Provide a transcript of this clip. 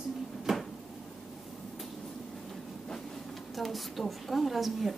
Толстовка, размер.